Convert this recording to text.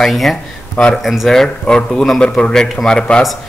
आई हैं और इंसर्ट और 2 नंबर प्रोडक्ट हमारे पास।